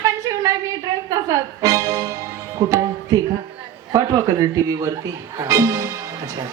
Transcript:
पण शिवलाय मी ड्रेस तसाच. कुठे आहे? ते का पाठवा कलर टीव्ही वरती. हा, अच्छा.